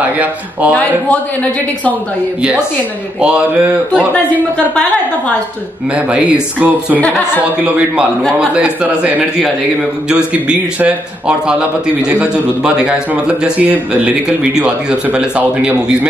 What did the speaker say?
आ गया। और बहुत एनर्जेटिक सॉन्ग था ये, बहुत ही एनर्जेटिक। और तो इतना जिम में कर पाएगा इतना फास्ट? मैं भाई इसको सुन के ना 100 किलो वेट मार लूंगा, मतलब इस तरह से एनर्जी आ जाएगी मेरे को। जो इसकी बीट्स है और थालापति विजय का जो रुतबा देखा है इसमें, मतलब जैसे ये लिरिकल वीडियो आती है सबसे पहले south India movies में।